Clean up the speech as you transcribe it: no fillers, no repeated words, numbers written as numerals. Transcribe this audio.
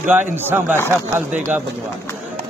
इंसान वैसा फल देगा भगवान।